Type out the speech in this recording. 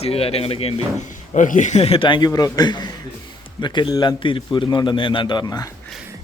കാര്യങ്ങളൊക്കെ ഉണ്ട്. Okay, thank you bro. ഇതൊക്കെ എല്ലാം തിരുപ്പൂരിൽ നിന്നുണ്ടെന്ന് എന്നാട്ട് പറഞ്ഞാൽ.